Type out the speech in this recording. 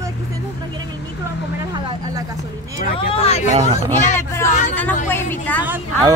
De que ustedes nos trajeran el micro a comer a la gasolinera. Mira, pero ahorita nos puede invitar.